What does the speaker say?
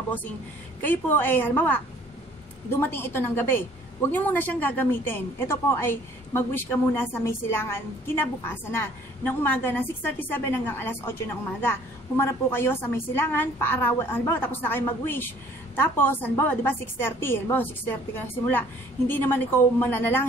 Bossing, kayo po ay halimbawa, dumating ito ng gabi. Huwag niyo muna siyang gagamitin. Ito po ay mag-wish ka muna sa may silangan kinabukasan na ng umaga na 6:37 hanggang alas 8 ng umaga. Humarap po kayo sa may silangan, paaraw, halimbawa tapos na kayo mag-wish. Tapos, halimbawa, di ba 6:30, halimbawa 6:30 ka na simula. Hindi naman ikaw mananalangin.